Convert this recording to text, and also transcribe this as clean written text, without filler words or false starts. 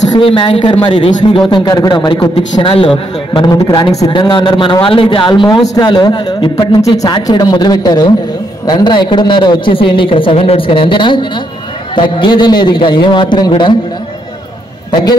Fame anchor మరి రేష్మి గౌతమ్ గారు కూడా మరి కొద్ది క్షణాల్లో మన ముందుకు రానికి సిద్ధంగా ఉన్నారు. మన వాళ్ళు అయితే ఆల్మోస్ట్ ఆల్ ఇప్పటి నుంచి చాట్ చేయడం మొదలు పెట్టారు. రండ్రా, ఎక్కడున్నారో వచ్చేసేయండి ఇక్కడ సెకండ్ రోడ్స్ కానీ, అంతేనా? తగ్గేదే లేదు ఇంకా ఏ మాత్రం కూడా తగ్గేదే.